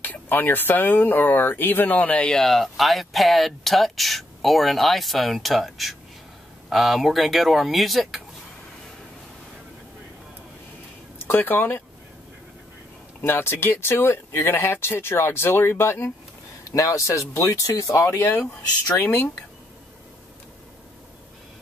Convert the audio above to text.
On your phone or even on a iPad Touch or an iPhone Touch. We're going to go to our music, click on it. Now to get to it, you're going to have to hit your auxiliary button. Now it says Bluetooth audio streaming.